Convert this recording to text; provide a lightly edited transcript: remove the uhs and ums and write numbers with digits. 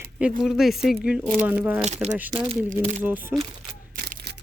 Evet, burada ise gül olanı var arkadaşlar. Bilginiz olsun.